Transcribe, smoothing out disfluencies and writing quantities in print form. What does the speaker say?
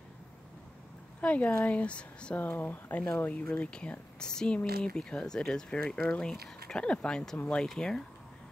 Hi guys, so I know you really can't see me because it is very early. I'm trying to find some light here.